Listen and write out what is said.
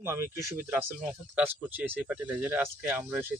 আমি কৃষিবিদ রাসেল মাহমুদ, কাজ করছি এসআই ফার্টিলাইজারে। আজকে আমরা এসেছি।